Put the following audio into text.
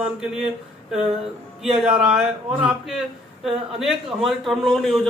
के लिए किया जा रहा है। और आपके अनेक हमारे टर्म लोन योजना।